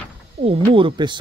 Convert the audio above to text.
O muro, pessoal.